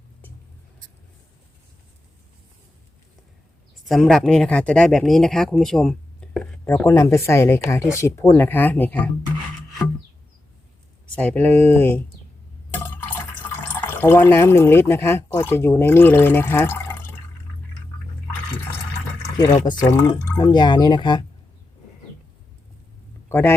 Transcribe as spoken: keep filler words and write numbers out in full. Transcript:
สำหรับนี่นะคะจะได้แบบนี้นะคะคุณผู้ชม เราก็นำไปใส่เลยค่ะที่ฉีดพ่นนะคะนี่ค่ะ ใส่ไปเลย เพราะว่าน้ำหนึ่งลิตรนะคะ ก็จะอยู่ในนี่เลยนะคะ ที่เราผสมน้ำยานี่นะคะ ก็ได้